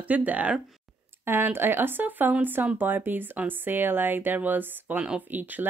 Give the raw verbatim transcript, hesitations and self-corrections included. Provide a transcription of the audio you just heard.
It there. And I also found some Barbies on sale, like there was one of each.